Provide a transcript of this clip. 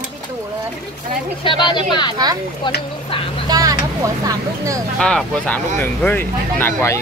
พี่ตู่เลย อะไรพี่ ใช่บ้านจะบาทนะหัวหนึ่งลูกสามอ่ะ ก้านะผัวสามลูกหนึ่ง ผัวสามลูกหนึ่งเฮ้ยหนักกว่าอีก